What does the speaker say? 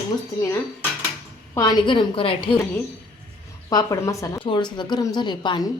मस्त मी ना पाणी गरम करायला ठेव आहे. पापड मसाला थोडंसं गरम झाले पाणी.